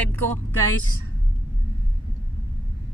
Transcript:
Ko, guys.